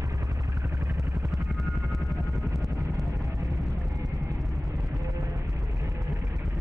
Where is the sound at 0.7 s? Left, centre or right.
Centre.